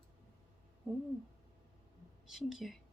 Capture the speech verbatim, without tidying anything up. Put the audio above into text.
오, 신기해.